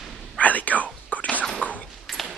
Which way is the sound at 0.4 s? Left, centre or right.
Left.